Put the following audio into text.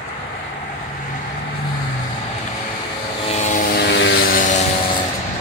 (no speech)